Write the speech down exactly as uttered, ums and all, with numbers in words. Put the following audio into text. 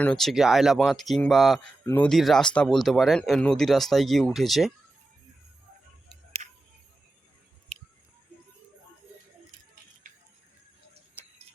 হচ্ছে কি আয়লা বাঁধ কিংবা নদীর রাস্তা বলতে পারেন, নদীর রাস্তায় গিয়ে উঠেছে।